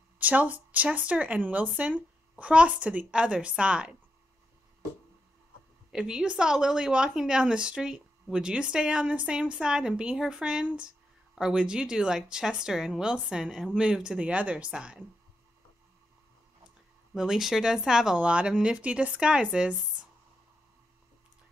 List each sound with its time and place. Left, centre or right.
0.2 s a woman's voice: centre
5.9 s a woman's voice: centre
17.1 s a woman's voice: centre